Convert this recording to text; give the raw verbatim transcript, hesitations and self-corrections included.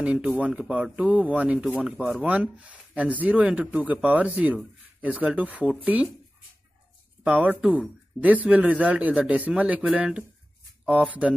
Into one के power two, one into one के power one and zero into two के power zero is equal to forty power two. This will result in the decimal equivalent of the.